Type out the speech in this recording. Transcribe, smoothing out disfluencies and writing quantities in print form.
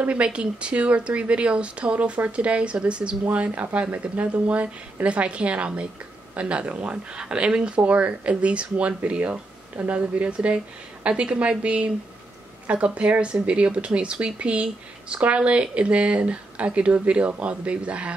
I'll be making 2 or 3 videos total for today. So this is one. I'll probably make another one, and if I can, I'll make another one. I'm aiming for at least one video, another video today. I think it might be a comparison video between Sweetpea, Scarlett, and then I could do a video of all the babies I have.